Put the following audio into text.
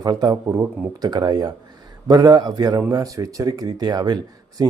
સફળતાપૂર્વક મુક્ત કરાયા. બરડા અભયારણ્યમાં સ્વૈચ્છિક રીતે આવેલ સિંહ.